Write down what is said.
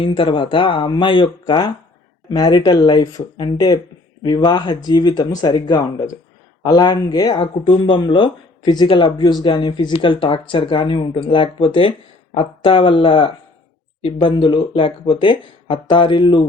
అయిన తర్వాత ఆ అమ్మాయి యొక్క మ్యారిటల్ లైఫ్ అంటే వివాహ జీవితము సరిగ్గా ఉండదు. అలాగే ఆ కుటుంబంలో ఫిజికల్ అబ్యూస్ కానీ, ఫిజికల్ టార్చర్ కానీ ఉంటుంది. లేకపోతే అత్త వల్ల ఇబ్బందులు, లేకపోతే అత్తారిల్లు.